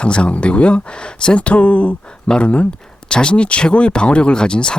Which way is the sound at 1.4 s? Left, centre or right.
Left.